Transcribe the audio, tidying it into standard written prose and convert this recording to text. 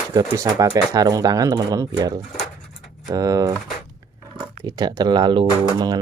Juga bisa pakai sarung tangan teman-teman biar tidak terlalu.